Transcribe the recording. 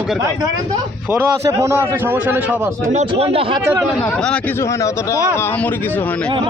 ফোনও আছে, ফোনও আছে, সমস্যা নেই, সব আছে। ওনার ফোনটা হাতে দেন না। না না, কিছু হয় না, অতটা আহামরি কিছু হয় না।